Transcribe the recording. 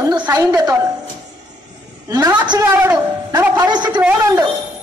ಒಂದು ಸೈನ್ಯ ತೋಲ್ ನಾಚಿಗೆ ಅವಡು ನಮ್ಮ ಪರಿಸ್ಥಿತಿ ಓಡುಂಡು.